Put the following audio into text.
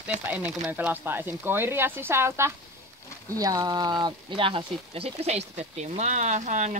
Ennen kuin me pelastaa esim. Koiria sisältä. Ja mitähän sitten? Sitten se istutettiin maahan.